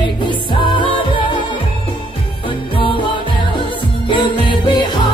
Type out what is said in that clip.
Make me sadder, but no one else can make me.